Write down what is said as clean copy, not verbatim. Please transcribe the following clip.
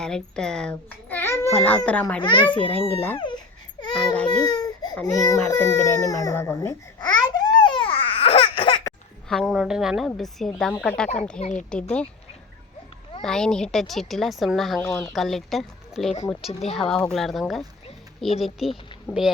Direct pulao ಥರ ಮಾಡಿದರೆ ಸೇರಂಗಿಲ್ಲ. ಹಾಗಾಗಿ ನಾನು ಹಿಂಗೆ ಮಾಡ್ತೇನೆ ಬಿರಿಯಾನಿ ಮಾಡುವಾಗ ಒಮ್ಮೆ. ಹಂಗೆ ನೋಡ್ರಿ, ನಾನು ಬಿಸಿ ದಮ್ ಕಟ್ಟಕ್ಕಂತ ಹೇಳಿ ಇಟ್ಟಿದ್ದೆ. ನಾ ಏನು ಹಿಟ್ಟು ಹಚ್ಚಿಟ್ಟಿಲ್ಲ, ಸುಮ್ಮನೆ ಹಂಗೆ ಒಂದು ಕಲ್ಲಿಟ್ಟು ಪ್ಲೇಟ್ ಮುಚ್ಚಿದ್ದೆ ಹವಾ ಹೋಗ್ಲಾರ್ದಂಗೆ. ಈ ರೀತಿ. ಬಿರಿಯಾನಿ.